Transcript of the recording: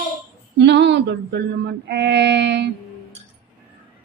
No, daldal naman eh.